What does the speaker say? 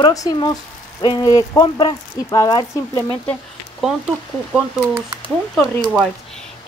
Próximos compras y pagar simplemente con tus puntos rewards.